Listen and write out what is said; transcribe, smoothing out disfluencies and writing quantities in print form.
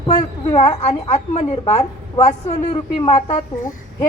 परिवार आणि आत्मनिर्भर वात्सल्यरूपी माता तू हे.